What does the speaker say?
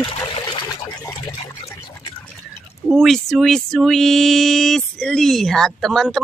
Wis, wis, wis. Lihat teman-teman.